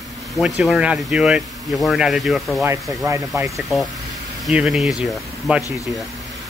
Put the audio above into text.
Once you learn how to do it, you learn how to do it for life. It's like riding a bicycle, even easier, much easier.